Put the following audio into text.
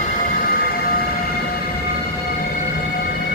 (no speech)